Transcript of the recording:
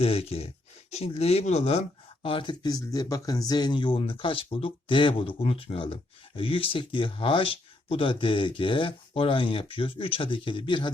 DG. Şimdi L'yi bulalım. Artık biz bakın Z'nin yoğunluğu kaç bulduk? D bulduk, unutmayalım. Yüksekliği H, bu da DG. Oran yapıyoruz. 3 hadekeli 1.